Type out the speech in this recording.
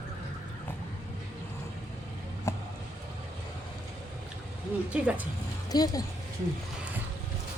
ঠিক আছে। ঠিক আছে।